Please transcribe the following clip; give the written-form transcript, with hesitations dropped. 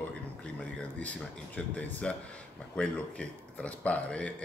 In un clima di grandissima incertezza, ma quello che traspare